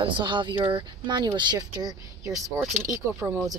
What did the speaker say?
You also have your manual shifter, your sports and EcoPro modes.